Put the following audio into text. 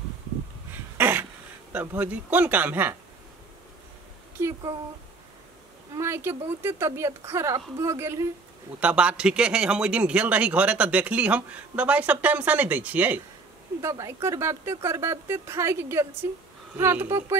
तब भौजी कोन काम है? की कहू, माय के बहुते तबियत खराब भ गेल है। उ त बात ठीके है, हम ओहि दिन गेल रही घरे त देखली, हम दवाई सब टाइम से नहीं दै छियै। दवाई करबाबते करबाबते थाकि गेल छी, हाथ पर।